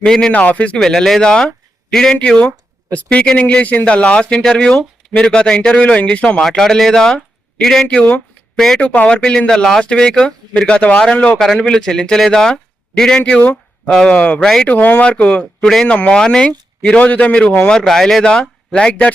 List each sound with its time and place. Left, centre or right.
0.0 s speech: centre
0.3 s speech: left
0.8 s a man's voice: centre
6.6 s speech: centre
9.0 s speech: centre
11.3 s speech: centre
13.3 s speech: left
13.9 s speech: centre; by 15.0 s left
15.0 s speech: left
15.6 s speech: centre
15.9 s speech: left
18.8 s speech: left